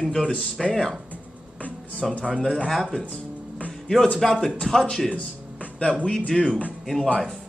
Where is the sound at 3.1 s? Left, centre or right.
Left.